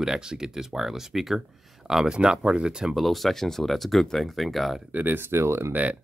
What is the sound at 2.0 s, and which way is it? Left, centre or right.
Speech, right.